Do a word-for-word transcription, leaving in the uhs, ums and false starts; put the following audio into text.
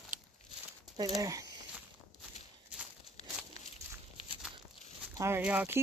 Right there. Alright, y'all, keep.